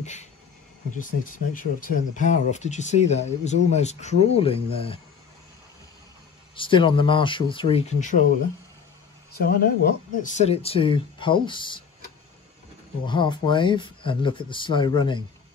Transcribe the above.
I just need to make sure I've turned the power off. Did you see that? It was almost crawling there. Still on the Marshall 3 controller. So I know what, let's set it to pulse or half wave and look at the slow running.